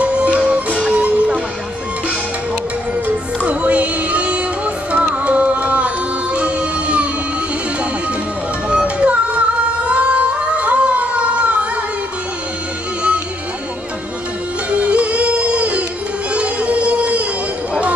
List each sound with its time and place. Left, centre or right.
0.0 s music: right
3.4 s music: right
8.6 s music: right
14.7 s music: right
16.3 s a sound: right